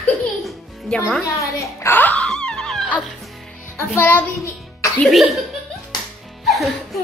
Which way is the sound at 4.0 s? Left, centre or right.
Left.